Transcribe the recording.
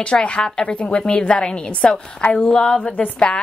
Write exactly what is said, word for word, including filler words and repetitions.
Make sure I have everything with me that I need. So I love this bag.